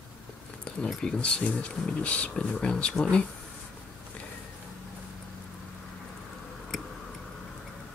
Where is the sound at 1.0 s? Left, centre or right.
Centre.